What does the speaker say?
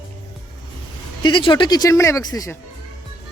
तिथे छोटं किचन पण आहे बघ श्रीषा.